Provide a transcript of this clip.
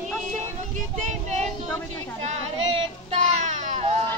Que tem medo de careta.